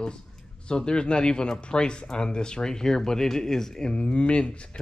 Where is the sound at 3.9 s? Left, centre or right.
Left.